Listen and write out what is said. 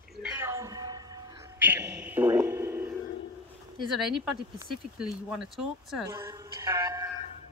Is there anybody specifically you want to talk to?